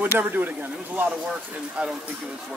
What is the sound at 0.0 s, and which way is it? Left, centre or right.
Speech, right.